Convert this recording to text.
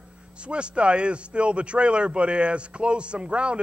Swista is still the trailer, but has closed some ground.